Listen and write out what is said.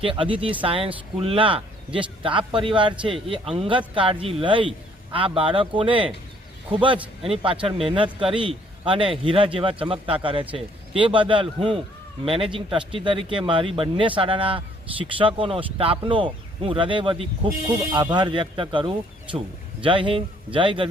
કે અદિતિ સાયન્સ સ્કૂલના જે સ્ટાફ પરિવાર છે એ અંગત કાળજી લઈ આ બાળકોને ખૂબ જ એની પાછળ મહેનત કરી અને હીરા જેવા ચમકતા કરે છે. તે બદલ હું મેનેજિંગ ટ્રસ્ટી તરીકે મારી બંને શાળાના શિક્ષકોનો, સ્ટાફનો હું હૃદયવતી ખૂબ ખૂબ આભાર વ્યક્ત કરું છું. જય હિન્દ, જય ગરવી.